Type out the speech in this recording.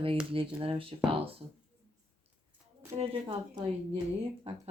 Ve izleyicilere şifa olsun. Gelecek hafta ilgili bakalım.